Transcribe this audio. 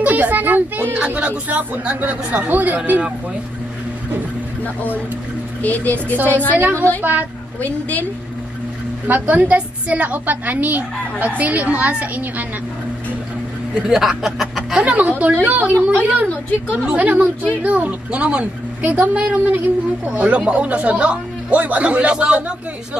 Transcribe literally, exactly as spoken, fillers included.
Punan ko na gusto, punan ko na gusto. Oh, di din. Na all. Kides, So silang upat, Wendell. Mag-contest sila upat ani. Pagpili mo asa inyo ana. Kana mang tulo imo yun. No, Chico, Kana mang tulo. Tulot nga naman. Kay gamay ra man ang imong ko. Wala mauna sa na. Oy, wala wala ko na kay.